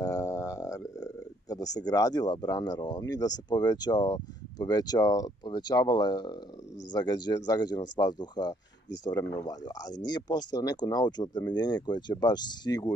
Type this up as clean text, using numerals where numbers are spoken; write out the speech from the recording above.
Kada se gradila brana Rovni, da se povećavala zagađenost vazduha istovremeno u Valjevu. Ali nije postojalo neko naučno utemeljenje koje će baš sigurno